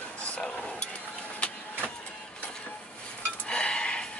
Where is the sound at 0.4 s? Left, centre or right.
Centre.